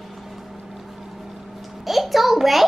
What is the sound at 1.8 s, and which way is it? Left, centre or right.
Speech, centre.